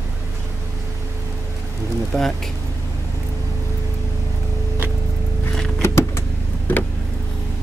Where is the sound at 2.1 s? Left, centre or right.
Centre.